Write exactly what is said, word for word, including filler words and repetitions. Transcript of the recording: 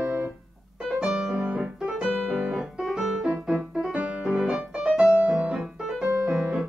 (no speech)